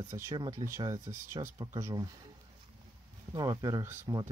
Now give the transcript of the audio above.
Чем отличается, сейчас покажу. Ну, во-первых, смотрим.